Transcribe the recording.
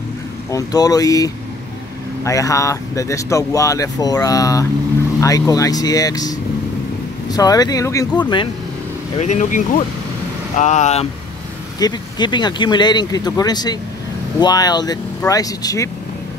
Ontology. I have the desktop wallet for ICONICX. So everything looking good, man. Everything looking good. Keeping accumulating cryptocurrency while the price is cheap.